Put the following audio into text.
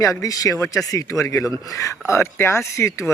मी अगदी शेवटच्या सीटवर गेलो. त्या सीटवर.